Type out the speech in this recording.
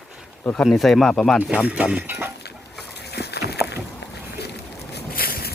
รถคันนี้ใส่มาประมาณ3 ตัน